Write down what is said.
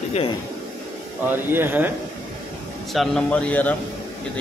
ठीक है। और ये है 4 नंबर ERM। ये।